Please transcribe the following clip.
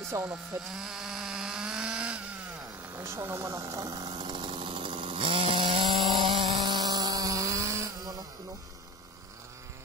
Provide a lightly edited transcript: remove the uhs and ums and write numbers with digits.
Ist ja auch noch fett. Ich schau nochmal nach Tank. Immer noch genug.